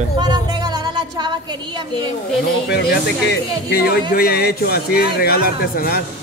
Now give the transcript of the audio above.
Para regalar a la chava quería, miren. No, pero fíjate que yo ya he hecho así regalo artesanal.